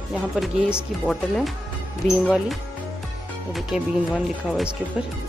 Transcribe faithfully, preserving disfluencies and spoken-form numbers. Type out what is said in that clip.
यहाँ पर ये इसकी बॉटल है बीम वाली, ये देखिए बीम वन लिखा हुआ है इसके ऊपर।